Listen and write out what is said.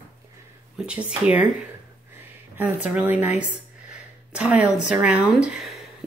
which is here. And it's a really nice tiled surround.